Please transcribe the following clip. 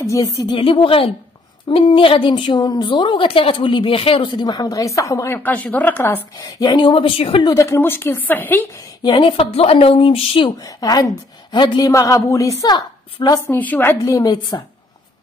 ديال سيدي علي بوغالب. مني غادي نمشيو نزورو، قالت لي غتولي بخير وسيدي محمد غيصح وما غيبقاش يضرك راسك. يعني هما باش يحلوا داك المشكل الصحي يعني فضلوا انهم يمشيو عند هاد les marabouts les saints في بلاصة يمشيو عند les médecins.